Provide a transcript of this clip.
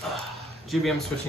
GBM switching.